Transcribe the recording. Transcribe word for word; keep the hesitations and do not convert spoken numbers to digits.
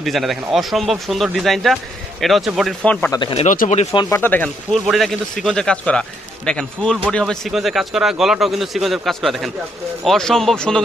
ডিজাইনটা দেখেন, অসম্ভব সুন্দর ডিজাইনটা। এটা হচ্ছে বডির ফ্রন্ট পার্টটা দেখেন, এটা হচ্ছে বডির ফ্রন্ট পার্টটা দেখেন, ফুল বডিটা কিন্তু সিকোয়েন্সের কাজ করা। দেখেন ফুল বডি হবে সিকোয়েন্সের কাজ করা, গলাটাও কিন্তু সিকোয়েন্সের কাজ করা। দেখেন অসম্ভব সুন্দর।